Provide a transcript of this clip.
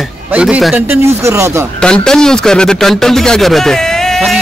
भाई मैं ton use कर रहा था। टन यूज कर रहे थे? टन भी क्या कर रहे थे?